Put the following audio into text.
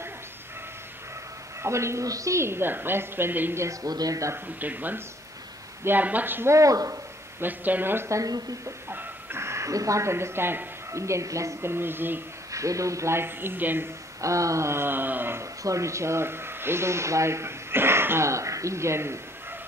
I mean, you see in the West, when the Indians go there, the uprooted ones, they are much more Westerners than you people are. They can't understand Indian classical music, they don't like Indian furniture, they don't like Indian.